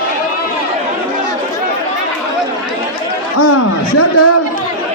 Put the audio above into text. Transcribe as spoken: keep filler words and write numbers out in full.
ஆ சேட்டை.